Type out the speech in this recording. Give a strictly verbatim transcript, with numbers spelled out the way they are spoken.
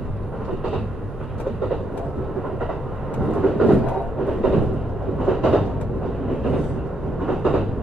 (no speech)